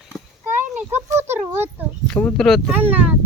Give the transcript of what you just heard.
કઈ નહીં, કબૂતર હતું. કબૂતર હતું. આના.